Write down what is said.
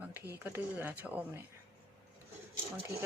บางทีก็ดื้อนะชะอมเนี่ย บางทีก็